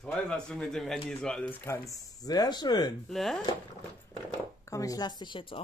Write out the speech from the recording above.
Toll, was du mit dem Handy so alles kannst. Sehr schön. เหรอ Komm, ich lass dich jetzt auch.